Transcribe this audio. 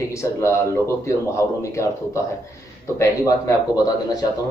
कि सर लोकोक्ति और मुहावरों में क्या अर्थ होता है। तो पहली बात मैं आपको बता देना चाहता हूँ।